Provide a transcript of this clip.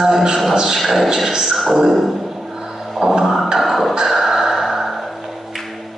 Знаю, що нас чекає через хвилину. Вона так от.